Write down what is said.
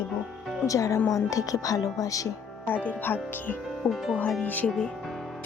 যারা মন থেকে ভালোবাসে তাদের ভাগ্যে উপহার হিসেবে।